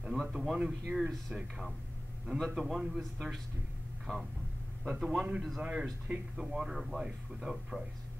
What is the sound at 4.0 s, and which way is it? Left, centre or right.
Speech, centre.